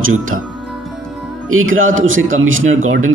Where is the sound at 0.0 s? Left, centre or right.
Right.